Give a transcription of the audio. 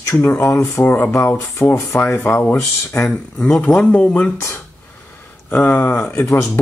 Tuner on for about 4 or 5 hours, and not one moment it was